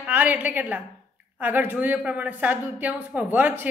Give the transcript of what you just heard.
R એટલે કેટલા? આગળ જોઈએ એ પ્રમાણે 7/2 પણ વર્ગ છે.